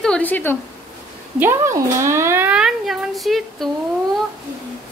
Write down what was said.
Tuh di situ. Jangan, jangan di situ.